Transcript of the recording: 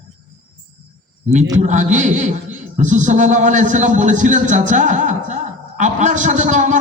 মৃত্যুর আগে রাসূল সাল্লাল্লাহু আলাইহি সাল্লাম বলেছিলেন, চাচা আপনার সাথে তো আমার